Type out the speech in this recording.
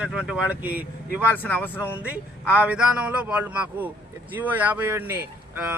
వాళ్ళకి ఇవ్వాల్సిన అవసరం ఉంది. ఆ విధానంలో వాళ్ళు మాకు జీవో 57ని.